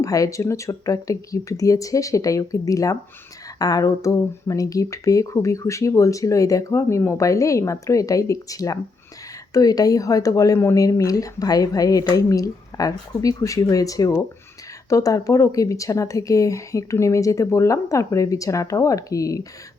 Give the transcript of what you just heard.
ভাইয়ের জন্য ছোট্ট একটা গিফট দিয়েছে, সেটাই ওকে দিলাম। আর ও তো মানে গিফট পেয়ে খুবই খুশি, বলছিল এই দেখো আমি মোবাইলে এইমাত্র এটাই দেখছিলাম। তো এটাই হয়তো বলে মনের মিল, ভাইয়ে ভাইয়ে এটাই মিল। আর খুবই খুশি হয়েছে ও। তো তারপর ওকে বিছানা থেকে একটু নেমে যেতে বললাম, তারপরে বিছানাটাও আর কি।